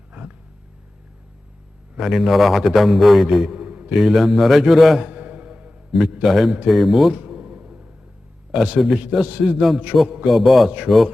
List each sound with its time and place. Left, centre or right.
0.1 s roaring cats: right
2.0 s a man's voice: centre
3.5 s a sound: right
3.9 s a man's voice: centre
5.0 s music: right
6.2 s a man's voice: centre
7.2 s a sound: right
8.5 s a man's voice: centre
9.9 s a man's voice: centre
10.2 s a man's voice: centre